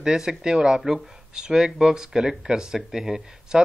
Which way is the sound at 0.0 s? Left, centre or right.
Centre.